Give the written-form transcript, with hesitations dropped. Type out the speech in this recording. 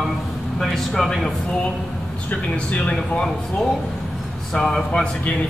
Me scrubbing a floor, stripping and sealing a vinyl floor. So once again, if